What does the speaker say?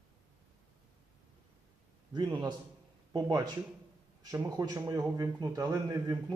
Він у нас побачив, що ми хочемо його ввімкнути, але не ввімкнув.